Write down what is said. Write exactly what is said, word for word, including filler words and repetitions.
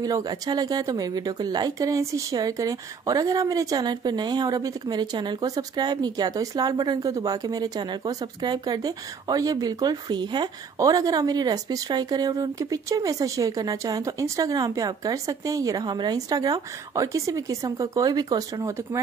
Vlog अच्छा लगा है तो मेरी वीडियो को लाइक करें, इसे शेयर करें और अगर आप मेरे चैनल पर नए हैं और अभी तक मेरे चैनल को सब्सक्राइब नहीं किया तो इस लाल बटन को दबा के मेरे चैनल को सब्सक्राइब कर दें और ये बिल्कुल फ्री है। और अगर आप मेरी रेसिपीज ट्राई करें और उनकी पिक्चर में ऐसा शेयर करना चाहें तो इंस्टाग्राम पे आप कर सकते हैं। ये रहा मेरा इंस्टाग्राम। और किसी भी किस्म का कोई भी क्वेश्चन हो तो कमेंट।